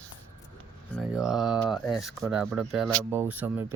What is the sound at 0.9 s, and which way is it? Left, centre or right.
Speech, centre.